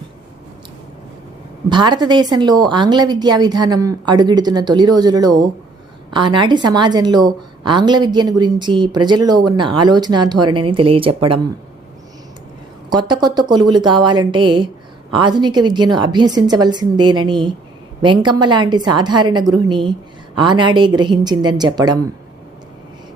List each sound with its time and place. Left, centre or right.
1.7 s a woman's voice: centre
12.9 s a woman's voice: centre